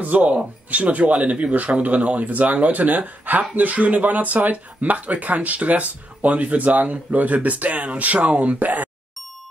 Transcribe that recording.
So, die stehen natürlich auch alle in der Videobeschreibung drin. Und ich würde sagen, Leute, ne, habt eine schöne Weihnachtszeit, macht euch keinen Stress. Und ich würde sagen, Leute, bis dann und ciao und bam.